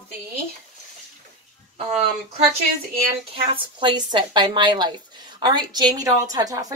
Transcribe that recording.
The Crutches and Cast Playset by MyLife. All right, Jamie Doll, ta-ta for